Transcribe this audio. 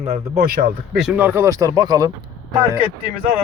Boşaldık. Bitti. Şimdi arkadaşlar bakalım. Park ettiğimiz alan.